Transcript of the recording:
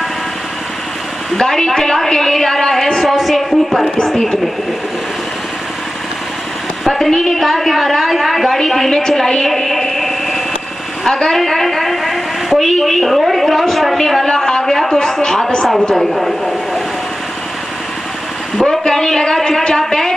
गाड़ी चला के ले जा रहा है 100 से ऊपर स्पीड में। पत्नी ने कहा कि महाराज गाड़ी धीमे चलाइए, अगर कोई रोड क्रॉस करने वाला आ गया तो हादसा हो जाएगा। वो कहने लगा चुपचाप बैठ।